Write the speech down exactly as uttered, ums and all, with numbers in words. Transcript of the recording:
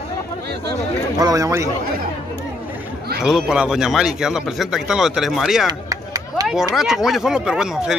Hola, doña Mari. Saludos para doña Mari que anda presente. Aquí están los de Tres Marías. Borracho como ellos solo, pero bueno, se